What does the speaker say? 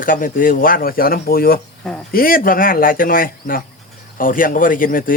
กับแม่ตุ้ยว่านว่าสิเอาน้ำปูอยู่ ค่ะ ติดว่างานหลายจังหน่อยเนาะเอาเที่ยงก็บ่ได้กินแม่ตุ้ย